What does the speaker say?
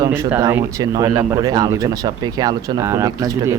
অংশ দাম হচ্ছে 9 লাখ করে। আলোচনা সাপেক্ষে আলোচনা করলে আপনার যদি।